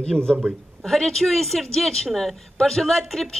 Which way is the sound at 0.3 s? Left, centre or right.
Centre.